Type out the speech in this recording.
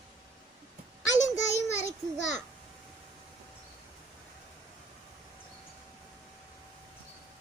കാലും കൈയും വരയ്ക്കുക.